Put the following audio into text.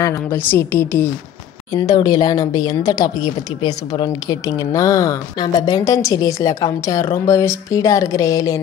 நான் உங்கள் சிடிடி. இந்த வீடியோவில் நம்ம எந்த டாப்பிக்கை பற்றி பேச போகிறோம்னு கேட்டிங்கன்னா, நம்ம பென்டன் சீரீஸில் காமிச்ச ரொம்பவே ஸ்பீடாக இருக்கிற ஏலியன்.